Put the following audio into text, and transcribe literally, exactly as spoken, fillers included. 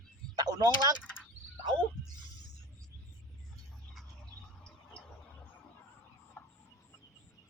เต่าน้องรัก เต่า